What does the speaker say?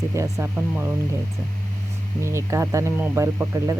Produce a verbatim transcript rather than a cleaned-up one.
ते असं आपण मळून घ्यायचं. मी एका हाताने मोबाईल पकडला.